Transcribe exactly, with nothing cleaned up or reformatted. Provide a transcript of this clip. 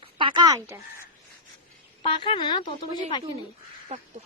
পাকা এটা। পাকা না, তত বেশি পাখি নেই।